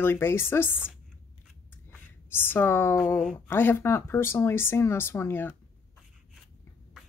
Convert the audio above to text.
Basis. So I have not personally seen this one yet.